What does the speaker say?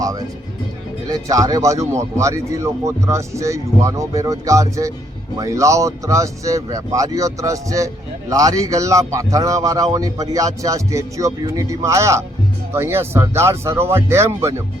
આવે છે. એટલે ચારે બાજુ મોંઘવારીથી લોકો ત્રસ્ત છે, યુવાનો બેરોજગાર છે, મહિલાઓ ત્રસ્ત છે, વેપારીઓ ત્રસ્ત છે, લારી ગલ્લા પાથરણાવાળાઓની ફરિયાદ છે. આ સ્ટેચ્યુ ઓફ યુનિટીમાં આવ્યા તો અહીંયા સરદાર સરોવર ડેમ બન્યો.